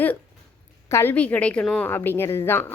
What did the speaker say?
கல்வி கிடைக்கணும் அப்படிங்கிறது தான்.